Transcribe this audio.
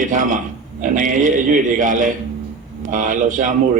ထားမှာ နိုင်ငံရေးအရွေ့တွေကလည်း လှုပ်ရှားမှု